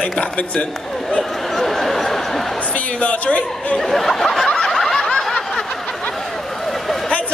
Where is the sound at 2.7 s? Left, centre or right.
Left.